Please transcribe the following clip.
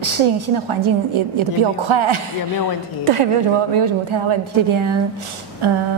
适应新的环境也都比较快，也没有问题。对，没有什么太大问题。这边。